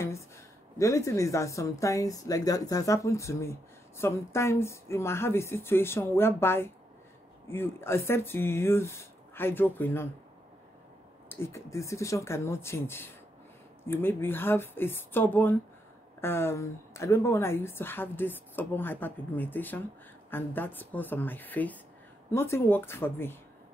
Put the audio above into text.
The only thing is that sometimes, like that, it has happened to me. Sometimes you might have a situation whereby you, except you use hydroquinone, the situation cannot change. You maybe have a stubborn, I remember when I used to have this stubborn hyperpigmentation and dark spots on my face, nothing worked for me.